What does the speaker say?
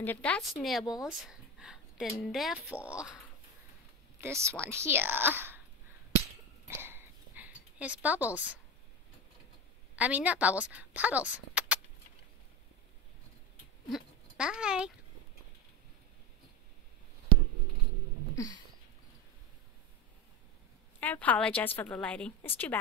And if that's Nibbles, then therefore, this one here is Bubbles. I mean, not Bubbles, Puddles. Bye. I apologize for the lighting. It's too bad.